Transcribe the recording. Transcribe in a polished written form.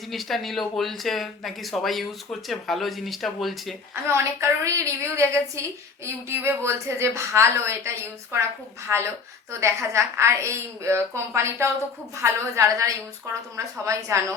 জিনিসটা নিল, বলছে নাকি সবাই ইউজ করছে, ভালো জিনিসটা বলছে। আমি অনেক কারোরই রিভিউ দেখেছি ইউটিউবে, বলছে যে ভালো, এটা ইউজ করা খুব ভালো। তো দেখা যাক। আর এই কোম্পানিটাও তো খুব ভালো, যারা যারা ইউজ করো তোমরা সবাই জানো।